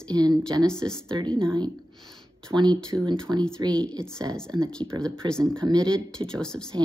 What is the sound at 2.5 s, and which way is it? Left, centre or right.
Speech, centre.